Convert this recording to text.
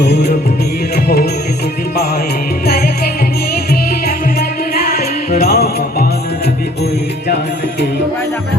રઘુબીર હોતિ સુધિ પાએ. કરતે નહીં વિલંબ રઘુરાઈ. રામ બાન રવિ હોઈ જાનકી. આપણે.